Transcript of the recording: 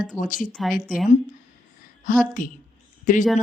ઓછી થાય તેમ હતી. ત્રીજા.